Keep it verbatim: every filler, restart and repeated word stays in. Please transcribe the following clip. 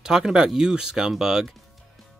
Talking about you, scumbug.